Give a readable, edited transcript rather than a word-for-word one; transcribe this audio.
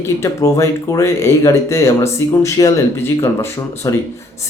কিটটা provide করে এই গাড়িতে আমরা sequential LPG conversion, sorry.